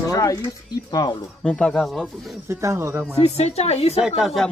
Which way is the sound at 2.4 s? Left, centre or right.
Right.